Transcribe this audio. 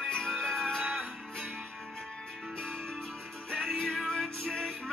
That you would take.